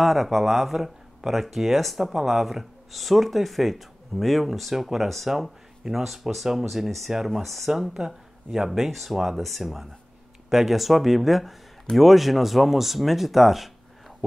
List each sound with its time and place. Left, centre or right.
0.0 s speech: centre